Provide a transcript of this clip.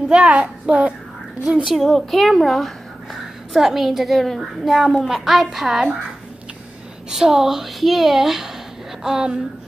That, but I didn't see the little camera, so that means I didn't. Now I'm on my iPad. So yeah.